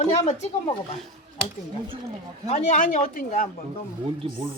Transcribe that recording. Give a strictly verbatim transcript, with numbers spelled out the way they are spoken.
언니 한번 찍어 먹어봐. 어떤가? 아니 아니 어떤가 한번 너무. 뭔지 뭘.